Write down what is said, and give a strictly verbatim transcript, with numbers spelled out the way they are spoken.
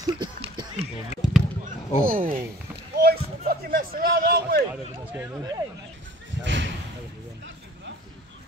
Oh. Boys, we're fucking messing around, aren't we? I don't think that's going in. Hell of a, hell of a run.